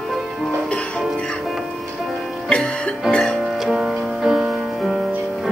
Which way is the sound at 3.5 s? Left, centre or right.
Centre.